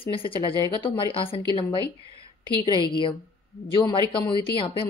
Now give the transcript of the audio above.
इसमें से चला जाएगा, तो हमारी आसन की लंबाई ठीक रहेगी। अब जो हमारी कम हुई थी यहाँ पे।